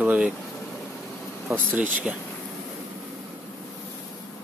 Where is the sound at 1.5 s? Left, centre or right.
Centre.